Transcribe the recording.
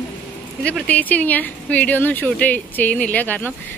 ഇത് പ്രത്യേകിച്ച് ഇനി ഞാൻ വീഡിയോ ഒന്നും ഷൂട്ട് ചെയ്യുന്നില്ല, കാരണം